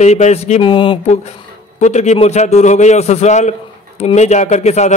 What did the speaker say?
ही वैश्य की पुत्र की मूर्छा दूर हो गई और ससुराल में जाकर के साधन।